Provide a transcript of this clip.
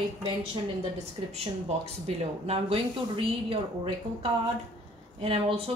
Mentioned in the description box below. Now I'm going to read your oracle card, and I'm also